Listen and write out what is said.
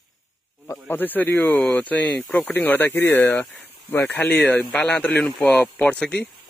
अझै सर, यो चाहिँ crop cutting गर्दाखेरि खालि बाला मात्र लिनु पर्छ कि?